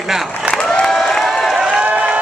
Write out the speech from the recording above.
Now.